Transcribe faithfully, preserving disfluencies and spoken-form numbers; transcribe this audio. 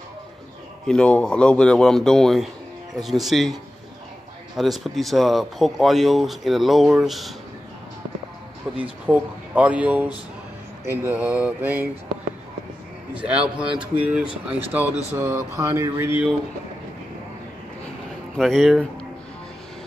You know, a little bit of what I'm doing. As you can see, I just put these uh, Polk Audios in the lowers. Put these Polk Audios in the uh, things. These Alpine tweeters. I installed this uh, Pioneer radio right here.